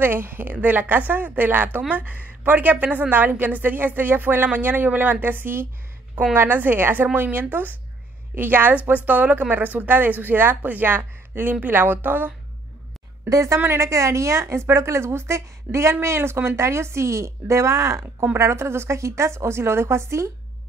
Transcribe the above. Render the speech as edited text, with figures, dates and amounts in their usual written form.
De la casa, de la toma, porque apenas andaba limpiando este día. Este día fue en la mañana, yo me levanté así con ganas de hacer movimientos y ya después todo lo que me resulta de suciedad, pues ya limpio y lavo todo. De esta manera quedaría. Espero que les guste. Díganme en los comentarios si deba comprar otras dos cajitas o si lo dejo así.